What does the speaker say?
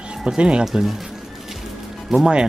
Seperti ini kabelnya. Lumayan.